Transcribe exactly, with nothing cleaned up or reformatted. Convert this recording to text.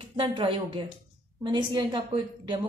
कितना ड्राई हो गया। मैंने इसलिए इनका आपको एक डेमो।